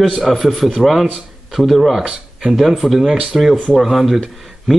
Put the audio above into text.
Of if it runs through the rocks, and then for the next 300 or 400 meters.